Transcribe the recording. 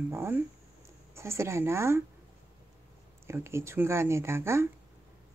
한번 사슬 하나 여기 중간에다가.